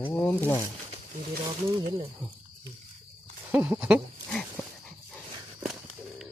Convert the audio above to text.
มพี่น้อง นี่ดีดอกนึงเห็นเลย